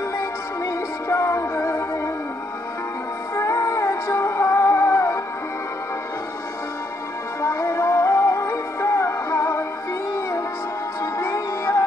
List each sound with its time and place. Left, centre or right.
0.2 s music: left
3.3 s music: left
7.4 s music: left
11.0 s music: left